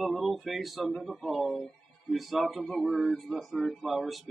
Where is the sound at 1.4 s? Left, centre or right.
Centre.